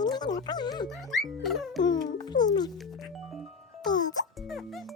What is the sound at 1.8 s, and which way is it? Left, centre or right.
Speech, centre.